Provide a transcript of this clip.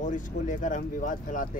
और इसको लेकर हम विवाद फैलाते।